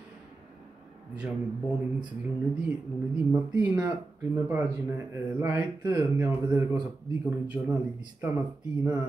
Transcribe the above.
Diciamo buon inizio di lunedì, lunedì mattina, prime pagine light, andiamo a vedere cosa dicono i giornali di stamattina.